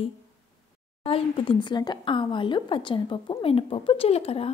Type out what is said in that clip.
తాలింపు దినుసులు అంటే ఆవాలు, పచ్చనిపప్పు, మినపప్పు, జీలకర్ర.